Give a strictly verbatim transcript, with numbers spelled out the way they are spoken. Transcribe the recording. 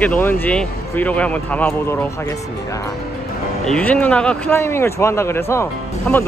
노는지 브이로그에 한번 담아보도록 하겠습니다. 유진 누나가 클라이밍을 좋아한다 그래서 한번.